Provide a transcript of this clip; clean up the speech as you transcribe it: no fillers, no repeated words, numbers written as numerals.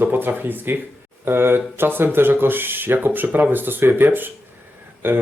Do potraw chińskich. Czasem też jakoś jako przyprawy stosuję pieprz.